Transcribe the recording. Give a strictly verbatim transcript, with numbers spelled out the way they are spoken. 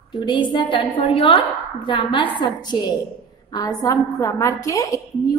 Today is the turn for your grammar subject. आज हम grammar के एक न्यू।